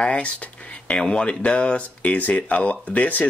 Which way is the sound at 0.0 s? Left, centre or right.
Left.